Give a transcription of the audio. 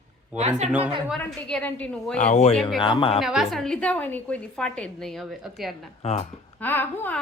Warranty નો મળે? Warranty guarantee નું હોય જ. હા, હોય, કેમ કે કંપનીના આમાં આપે. વાસણ લીધા હોય ને ઈ કોઈ દી ફાટે જ નહીં હવે અત્યારના. હા. હા, હું.